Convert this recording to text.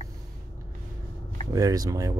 Where is my